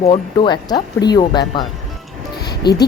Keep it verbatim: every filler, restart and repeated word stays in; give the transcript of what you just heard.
বড্ড একটা প্রিয় ব্যাপার। এদিক।